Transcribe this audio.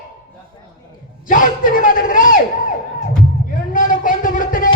ಜಾಸ್ತಿ ನೀ ಮಾತಾಡಿದ್ರೆ ನಿನ್ನನ್ನು ಕೊಂದು ಬಿಡ್ತೀನಿ.